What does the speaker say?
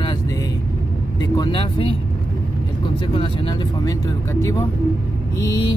De CONAFE, el Consejo Nacional de Fomento Educativo, y